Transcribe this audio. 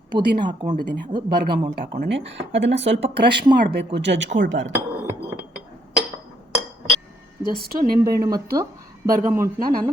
ಪುದೀನ ಹಾಕ್ಕೊಂಡಿದ್ದೀನಿ, ಅದು ಬರ್ಗಮೊಂಟ್ ಹಾಕ್ಕೊಂಡಿದ್ದೀನಿ. ಅದನ್ನು ಸ್ವಲ್ಪ ಕ್ರಷ್ ಮಾಡಬೇಕು, ಜಜ್ಕೊಳ್ಬಾರ್ದು. ಜಸ್ಟು ನಿಂಬೆಹಣ್ಣು ಮತ್ತು ಬರ್ಗಮೊಂಟನ್ನ ನಾನು.